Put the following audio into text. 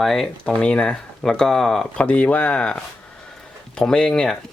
ว้ตรงนี้นะ แล้วก็พอดีว่า ผมเองเนี่ย